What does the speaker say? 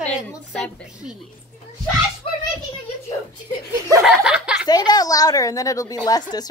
It looks like pee. Shush! We're making a YouTube video. Say that louder and then it'll be less disrespectful.